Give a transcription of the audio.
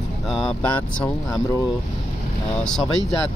बाँच्छौँ। हाम्रो सबै जाति।